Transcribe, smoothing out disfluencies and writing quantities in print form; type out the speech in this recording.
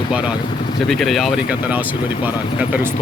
கொடுப்பாராக. ஜெபிக்கிற யாவரையும் கர்த்தர் ஆசீர்வதிப்பாராக. கர்த்தர்.